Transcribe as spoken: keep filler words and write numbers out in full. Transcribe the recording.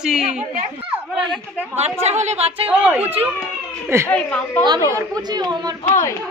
বাচ্চা হলে বাচ্চা পুচু, আমি ওর পুচি, ও আমার।